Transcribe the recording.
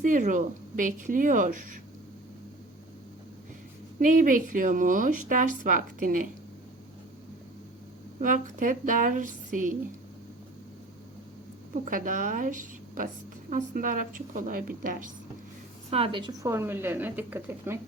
Bekliyor. Neyi bekliyormuş? Ders vaktini. Vakte dersi. Bu kadar basit. Aslında Arapça kolay bir ders. Sadece formüllerine dikkat etmek.